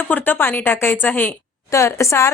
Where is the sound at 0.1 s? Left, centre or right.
Left.